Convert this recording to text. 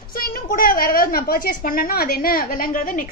So இன்னும் கூட வேற ஏதாவது நான் பர்ச்சேஸ் பண்ணேன்னா அது என்ன விலைங்கிறத நெக்ஸ்ட்.